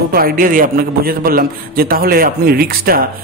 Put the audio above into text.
ছোট আইডিয়া দিয়ে আপনাকে বোঝাতে পারলাম যে তাহলে আপনি রিস্কটা